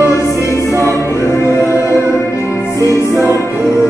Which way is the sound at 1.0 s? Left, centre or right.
Left.